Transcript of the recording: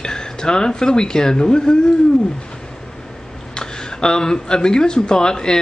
Time for the weekend. Woohoo! I've been giving some thought,